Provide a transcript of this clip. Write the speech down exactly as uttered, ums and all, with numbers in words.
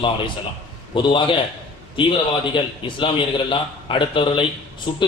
அலைஹி வஸல்லம். பொதுவாக தீவிரவாதிகள், இஸ்லாமியர்கள் எல்லாம் அடுத்தவர்களை சுட்டு.